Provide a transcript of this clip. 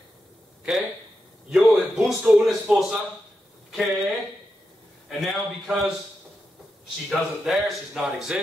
Okay? Yo busco una esposa que, and now because she doesn't there, she's not exist.